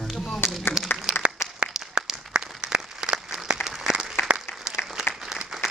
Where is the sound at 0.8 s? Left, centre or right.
Centre.